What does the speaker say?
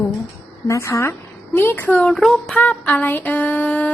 นะคะ นี่คือรูปภาพอะไรเอ่